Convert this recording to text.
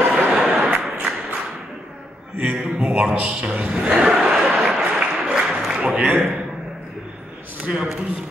Endi bu ortiqcha. Aka, sizga ham.